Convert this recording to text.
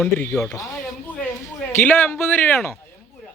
കൊണ്ടിരിക്കും കേട്ടോ. കിലോ 80 രൂപയാണോ?